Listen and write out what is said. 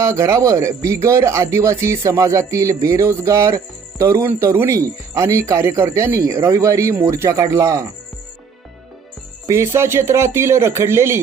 घरावर बिगर आदिवासी समाजातील बेरोजगार तरुण तरुणी आणि कार्यकर्त्यांनी रविवारी मोर्चा काढला. पेसा क्षेत्रातील रखडलेली.